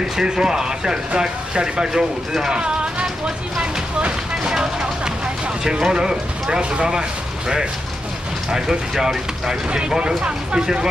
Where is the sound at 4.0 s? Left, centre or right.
Right.